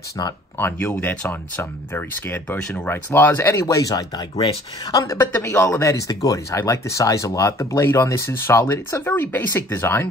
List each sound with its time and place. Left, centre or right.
0.6 s speech: left
1.3 s speech: left